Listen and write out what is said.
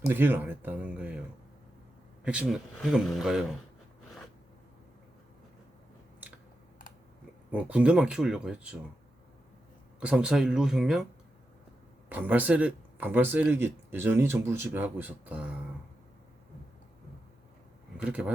근데 개혁을 안 했다는 거예요. 핵심, 그러니까 뭔가요? 뭐 군대만 키우려고 했죠. 그 3차 인류 혁명 반발 세력이 여전히 정부를 지배하고 있었다. 그렇게 봐야.